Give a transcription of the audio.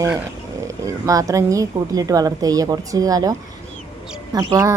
മാത്രം ഇനി കൂട്ടിലിട്ട് വളർത്തുക ചെയ്യുക കുറച്ച് കാലം. അപ്പോൾ.